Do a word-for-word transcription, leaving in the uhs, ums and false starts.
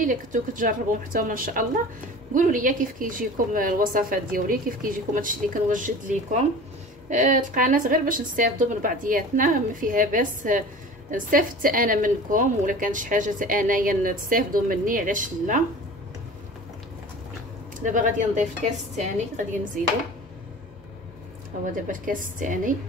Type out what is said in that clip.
الا كنتو كتجربوهم حتى هما ان شاء الله قولوا لي كيف كيجيكم الوصفات ديالي، كيف كيجيكم هادشي اللي كنوجد لكم. آه القناة غير باش نستافدوا من بعضياتنا، ما فيها باس. استفدت أنا منكم ولا كانت شي حاجة انايا تستافدوا مني، علاش لا. دابا غادي نضيف الكاس الثاني، غادي نزيدو هو دابا الكاس الثاني.